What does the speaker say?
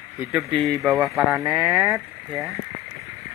Hidup di bawah paranet ya.